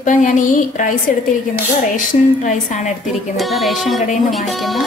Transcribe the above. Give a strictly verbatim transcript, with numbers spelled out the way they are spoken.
ഇപ്പം ഞാൻ ഈ റൈസ് എടുത്തിരിക്കുന്നത് റേഷൻ റൈസാണ് എടുത്തിരിക്കുന്നത്. റേഷൻ കടയിൽ നിന്ന് വാങ്ങിക്കുന്ന.